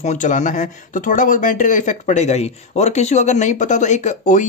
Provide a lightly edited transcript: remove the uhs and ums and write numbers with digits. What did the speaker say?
Phone चलाना है तो थोड़ा बहुत बैटरी का इफेक्ट पड़ेगा ही। और किसी को अगर नहीं पता तो एक OEM।